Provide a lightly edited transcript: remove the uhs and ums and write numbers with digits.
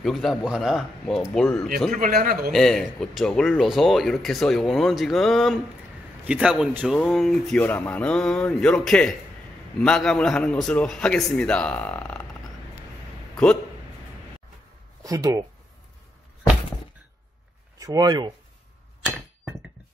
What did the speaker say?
여기다 뭐 하나 뭘 넣든 예, 풀벌레 하나 넣어. 예, 그쪽을 넣어서 이렇게 해서 요거는 지금 기타 곤충 디오라마는 요렇게 마감을 하는 것으로 하겠습니다. Good. 구독, 좋아요.